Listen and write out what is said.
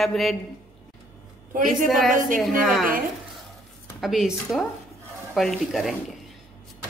Bread थोड़े से bubble दिखने लगे हैं। अभी इसको पलटी करेंगे।